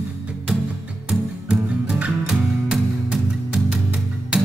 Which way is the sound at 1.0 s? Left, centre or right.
Centre.